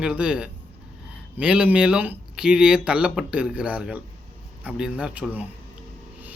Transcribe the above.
மேலும் மேலும் கீழே தள்ளப்பட்டு இருக்கிறார்கள் அப்படின்னு தான் சொல்லணும்.